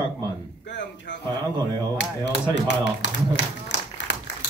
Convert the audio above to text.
文，姜卓係 Uncle 你好，你好，新年快樂。